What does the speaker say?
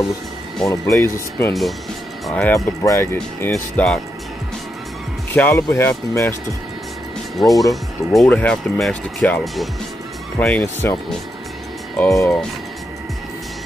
On a Blazer spindle. I have the bracket in stock. Caliper have to match the rotor. The rotor have to match the caliper. Plain and simple.